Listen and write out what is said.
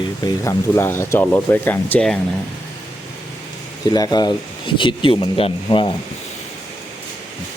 ไปทำธุระจอดรถไว้กลางแจ้งนะฮะ ที่แรกก็คิดอยู่เหมือนกันว่า